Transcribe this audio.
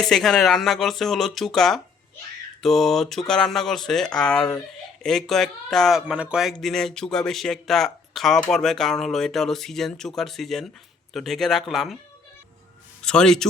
সেখানে রান্না করছে হলো চুকা। তো চুকা রান্না করছে। আর এই কয়েকটা মানে কয়েকদিনে চুকা বেশি একটা খাওয়া পড়বে, কারণ হলো এটা হলো সিজন, চুকার সিজন। তো ঢেকে রাখলাম, সরি।